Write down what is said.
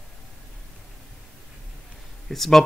يتسمى.